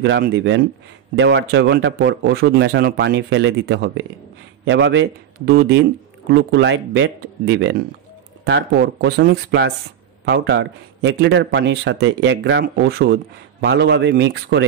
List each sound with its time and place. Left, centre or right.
0.0 s speech: right